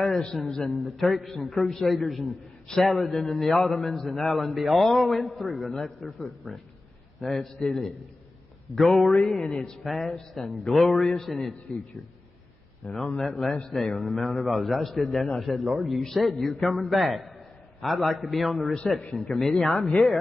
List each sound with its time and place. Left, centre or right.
0.0 s a man's voice: centre
0.8 s a man's voice: centre
7.2 s a man's voice: centre
7.6 s a man's voice: centre
8.7 s a man's voice: centre
18.8 s a man's voice: centre
19.4 s a man's voice: centre